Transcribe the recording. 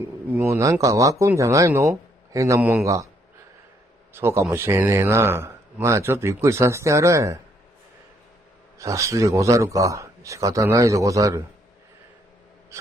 もうなんか湧くんじゃないの？変なもんが。そうかもしれねえな。まあちょっとゆっくりさせてやれ。さすでござるか。仕方ないでござる。